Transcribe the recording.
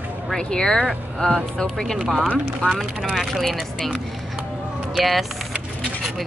Right here, so freaking bomb. I'm gonna put them actually in this thing. Yes, we